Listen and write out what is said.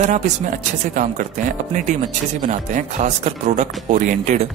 अगर आप इसमें अच्छे से काम करते हैं, अपनी टीम अच्छे से बनाते हैं, खासकर प्रोडक्ट ओरिएंटेड,